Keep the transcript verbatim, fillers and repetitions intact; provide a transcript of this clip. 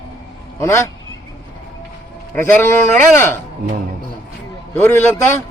అవునా? ప్రచారంలో ఉన్నాడా? ఎవరు వీళ్ళంతా?